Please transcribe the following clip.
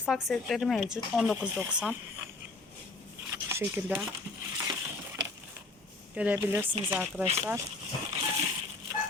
Mutfak setleri mevcut. 19.90. Bu şekilde görebilirsiniz arkadaşlar.